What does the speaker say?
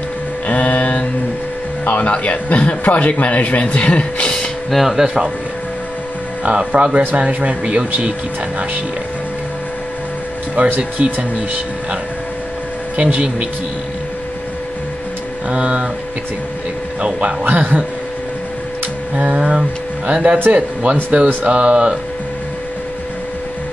And oh, not yet. Project management. No, that's probably it. Progress management, Ryoichi Kitanashi, I think. Or is it Kitanishi? I don't know. Kenji Miki. Oh wow. And that's it. Once those